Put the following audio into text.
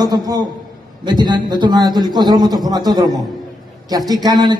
Με τον ανατολικό δρόμο, τον χωματόδρομο. Και αυτοί κάνανε.